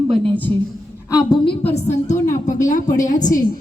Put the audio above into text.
બને છે. આ ભૂમિ પર સંતોના પગલાં પડ્યા છે.